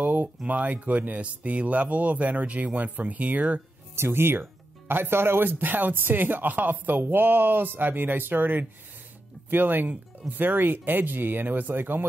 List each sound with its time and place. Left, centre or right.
0.0 s a sound: right
0.5 s speech: right
3.9 s speech: right